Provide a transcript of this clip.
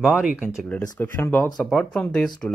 Bar, you can check the description box. Apart from this, do